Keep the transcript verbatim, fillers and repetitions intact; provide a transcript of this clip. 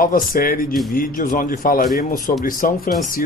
Nova série de vídeos onde falaremos sobre São Francisco.